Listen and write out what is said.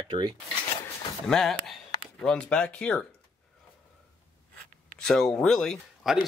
And that runs back here. So really, I need